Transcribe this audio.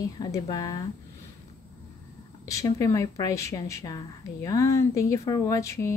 Diba? Siyempre may price yan siya. Ayan. Thank you for watching.